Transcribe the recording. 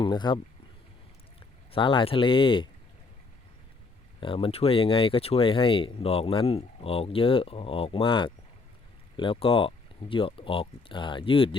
นะครับ สาหร่ายทะเล มันช่วยยังไงก็ช่วยให้ดอกนั้นออกเยอะออกมาก แล้วก็ ออก ยืด